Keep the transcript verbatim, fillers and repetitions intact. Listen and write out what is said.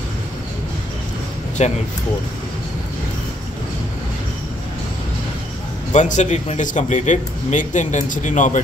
Channel four. Once the treatment is completed, make the intensity knob.